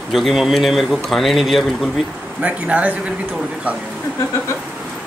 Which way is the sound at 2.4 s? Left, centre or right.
Centre.